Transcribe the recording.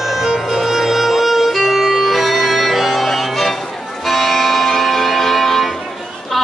(no speech)